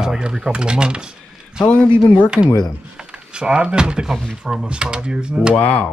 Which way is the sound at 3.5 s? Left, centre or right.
Right.